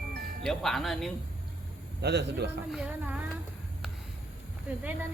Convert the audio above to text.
เลี้ยวขวาหน่อยนึง แล้วแต่สะดวกครับ มันเยอะนะ ตื่นเต้นนะ